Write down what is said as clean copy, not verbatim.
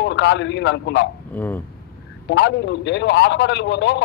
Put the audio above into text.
కాలు ఇరిగింది అనుకుందాం. కాలు ఇరిగితే నువ్వు హాస్పిటల్ పోతావు.